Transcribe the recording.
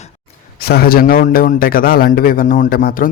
సహజంగా ఉండే ఉంటాయి కదా, అలాంటివి ఏమన్నా ఉంటే మాత్రం.